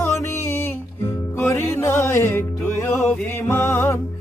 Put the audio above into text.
করি না একটু অভিমান।